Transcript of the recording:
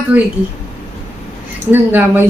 होगी गंगा मैया।